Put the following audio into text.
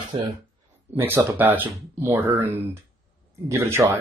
To mix up a batch of mortar and give it a try.